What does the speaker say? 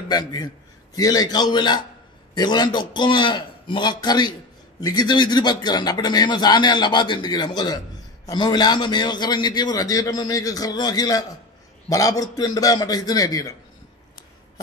බැංකුවේ කියලා එකව් වෙලා ඒගොල්ලන්ට ඔක්කොම මොකක් හරි ලිඛිතව ඉදිරිපත් කරන්න අපිට මෙහෙම සහනයක් ලබා දෙන්න කියලා. මොකද හැම වෙලාවෙම මේව කරන් හිටියම රජයටම මේක කරනවා කියලා බලාපොරොත්තු වෙන්න බෑ මට හිතෙන හැටියට.